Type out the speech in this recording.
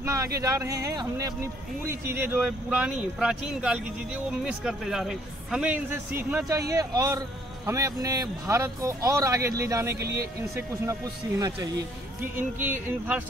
इतना आगे जा रहे हैं, हमने अपनी पूरी चीज़ें जो है पुरानी प्राचीन काल की चीज़ें वो मिस करते जा रहे हैं। हमें इनसे सीखना चाहिए और हमें अपने भारत को और आगे ले जाने के लिए इनसे कुछ ना कुछ सीखना चाहिए कि इनकी।